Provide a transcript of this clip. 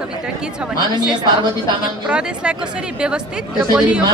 भित्र के छ भने विशेष प्रदेशलाई कसरी व्यवस्थित र बलियो।